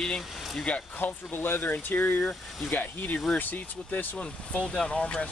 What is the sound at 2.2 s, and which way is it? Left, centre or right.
Speech, centre.